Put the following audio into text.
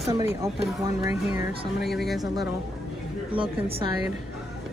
Somebody opened one right here, so I'm gonna give you guys a little look inside.